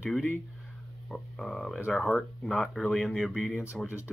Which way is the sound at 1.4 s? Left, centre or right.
Centre.